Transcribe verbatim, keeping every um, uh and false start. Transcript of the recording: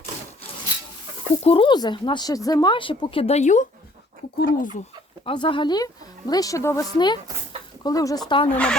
Кукурузи. У нас ще зима, ще поки даю кукурузу. А взагалі ближче до весни, коли вже стане набагато.